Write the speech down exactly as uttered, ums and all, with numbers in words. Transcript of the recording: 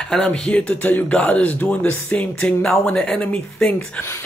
And I'm here to tell you, God is doing the same thing now. When the enemy thinks